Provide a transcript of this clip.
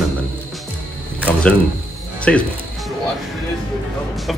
And then he comes in and saves me. Of